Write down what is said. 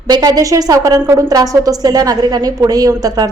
बेकायदेशीर सावकारांकडून त्रास होत असलेल्या नागरिकांनी पुढे येऊन तक्रार.